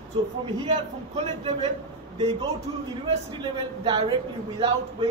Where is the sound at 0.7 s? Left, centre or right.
Right.